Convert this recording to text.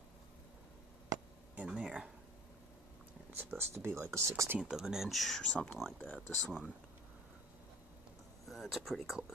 In there. It's supposed to be like a 16th of an inch or something like that. This one, it's pretty close.